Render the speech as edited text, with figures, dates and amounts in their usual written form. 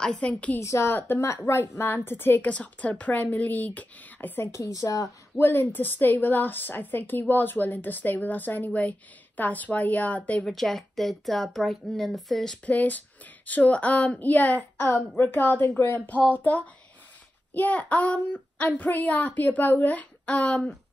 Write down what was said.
I think he's the right man to take us up to the Premier League. I think he's willing to stay with us. I think he was willing to stay with us anyway. That's why they rejected Brighton in the first place. So, yeah, regarding Graham Potter, yeah, I'm pretty happy about it.